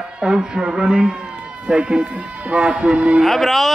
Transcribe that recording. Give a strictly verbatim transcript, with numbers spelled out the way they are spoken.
Ultra running, taking part in the Det er bra.